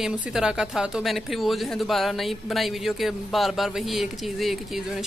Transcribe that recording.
उसी तरह का था, तो मैंने फिर वो जो है दोबारा नहीं बनाई वीडियो के बार बार वही एक चीज़ जो है।